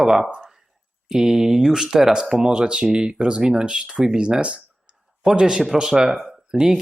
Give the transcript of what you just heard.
I już teraz pomoże Ci rozwinąć Twój biznes. Podziel się proszę, link.